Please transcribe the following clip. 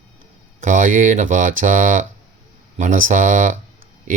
காயேன வாச்சா மனசா.